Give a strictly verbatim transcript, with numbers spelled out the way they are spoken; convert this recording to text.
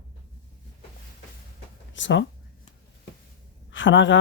그래서 하나가.